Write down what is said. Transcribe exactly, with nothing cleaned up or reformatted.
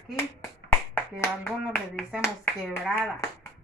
Aquí, que algunos le decimos quebrada.